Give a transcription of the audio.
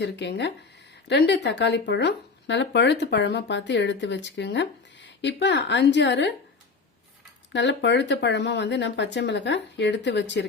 இருக்கேங்க. 2 தக்காளி பழம் நல்லா பழுத்த பழமாக பார்த்து எடுத்து வச்சுக்கோங்க. இப்போ 5-6 நல்ல பழுத்த பழமாக வந்து நான் பச்சை மிளகாய் எடுத்து வச்சிருக்கேன்.